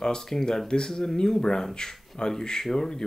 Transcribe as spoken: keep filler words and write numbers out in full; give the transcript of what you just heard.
Asking that this is a new branch. Are you sure you